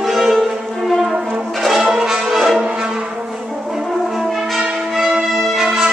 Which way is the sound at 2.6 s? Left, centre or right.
Right.